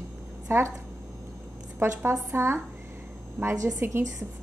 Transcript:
Certo? Você pode passar, mas dia seguinte, se